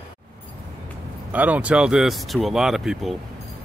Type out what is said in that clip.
I don't tell this to a lot of people.